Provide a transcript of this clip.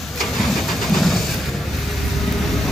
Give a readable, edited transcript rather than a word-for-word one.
(no speech)